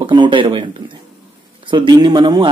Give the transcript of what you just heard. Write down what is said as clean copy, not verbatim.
ఒక 120 ఉంటుంది. సో దీన్ని మనము